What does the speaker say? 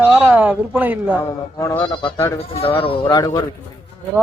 வாரம் விற்பனை இல்லை. ஆமாம், போன வாரம் நான் 10 ஆடு விற்று, இந்த வாரம் ஒரு ஆடு கூட விற்க முடியும். ஒரு.